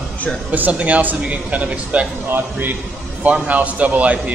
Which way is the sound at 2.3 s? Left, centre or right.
Right.